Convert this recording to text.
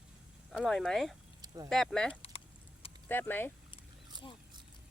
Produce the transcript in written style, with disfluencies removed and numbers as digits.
อร่อยไหม แซ่บไหม แซ่บไหม แซ่บ.